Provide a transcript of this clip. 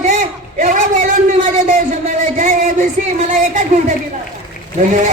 एवढं बोलून मी माझे दोन शब्द, जय ओबीसी. मला एकच मिनिट दिला. धन्यवाद.